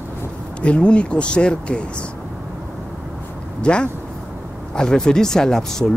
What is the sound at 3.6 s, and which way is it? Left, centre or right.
Speech, centre.